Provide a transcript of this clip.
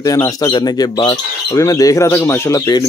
नाश्ता करने के बाद अभी मैं देख रहा था कि माशाल्लाह पेट।